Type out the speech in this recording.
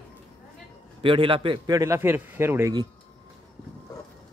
पेड़ हिला, पेड़ हिला, फिर उड़ेगी।